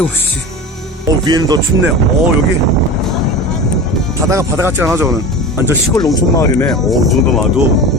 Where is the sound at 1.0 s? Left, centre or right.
Centre.